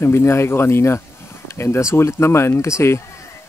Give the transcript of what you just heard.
Yung biniyahe ko kanina. And sulit naman kasi.